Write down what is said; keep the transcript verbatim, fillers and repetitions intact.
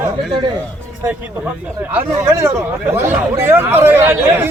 ಅದು ಹೇಳಿದವರು ಅವ್ರು ಹೇಳ್ತಾರೆ.